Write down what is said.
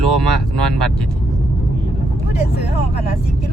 โลมานอนวัดอยู่ติ ผู้เดนซื้อห้องขนาด10กิโล